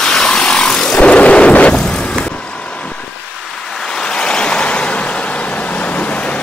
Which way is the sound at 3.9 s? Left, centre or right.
Centre.